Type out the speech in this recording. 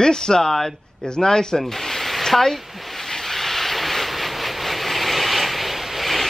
This side is nice and tight.